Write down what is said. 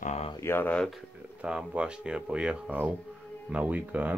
A Jarek tam właśnie pojechał na weekend.